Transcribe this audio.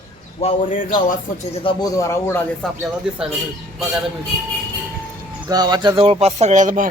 वावरे गावात स्वच्छतेचा बोजवारा उडाल्याचं आपल्याला दिसायला मिळतो, बघायला मिळतो. गावाच्या जवळपास सगळ्याच भागात.